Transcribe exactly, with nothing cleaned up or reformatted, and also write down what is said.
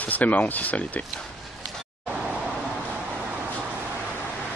Ça serait marrant si ça l'était.